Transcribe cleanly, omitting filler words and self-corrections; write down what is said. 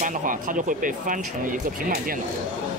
翻的话，它就会被翻成一个平板电脑。